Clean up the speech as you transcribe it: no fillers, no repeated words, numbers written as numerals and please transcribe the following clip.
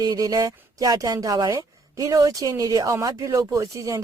တွေလည်းပြဋ္ဌာန်းထားပါတယ်။ဒီလိုအခြေအနေတွေအောက်မှာပြုလုပ်ဖို့အစီအစဉ်